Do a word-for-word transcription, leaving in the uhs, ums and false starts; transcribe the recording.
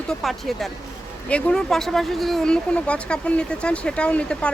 পাঠিয়ে দেন। এগুলোর পাশাপাশি যদি অন্য কোনো গজ কাপড় নিতে চান, সেটাও নিতে পারবেন।